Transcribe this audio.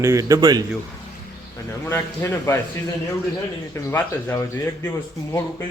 એવી ડબલ્યુ. અને હમણાં છે ને ભાઈ, સિઝન એવડી છે ને, તમે વાત જ આવે તો એક દિવસ મોડું કરી.